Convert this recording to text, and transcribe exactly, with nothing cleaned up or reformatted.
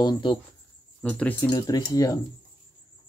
Untuk nutrisi-nutrisi yang